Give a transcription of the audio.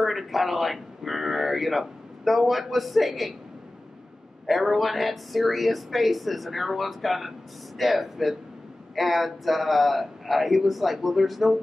And kind of like, you know, no one was singing. Everyone had serious faces, and everyone's kind of stiff. And he was like, well, there's no